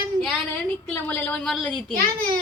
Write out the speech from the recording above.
ಯಾನ ನಿಕ್ಕಲ ಮೊಲೆಲ್ಲ ಒಂದ್ ಮಲ್ಲ ದೀತಿ. ಯಾನ್.